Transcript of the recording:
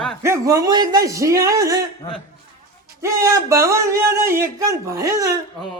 કે ગોમો એકદમ સિંહ આવ્યો ને, તે આ 52 રૂપિયાના એક જ ભાઈ ને.